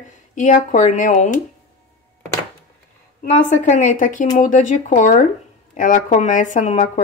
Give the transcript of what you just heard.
e a cor neon. Nossa caneta aqui muda de cor, ela começa numa cor.